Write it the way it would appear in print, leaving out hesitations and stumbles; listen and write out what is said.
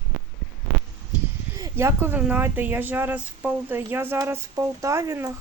Як ви знаєте, я зараз в Полтаві.